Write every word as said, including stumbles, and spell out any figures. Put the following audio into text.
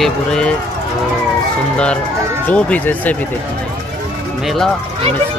बुरे, सुंदर, जो भी जैसे भी देखें मेला।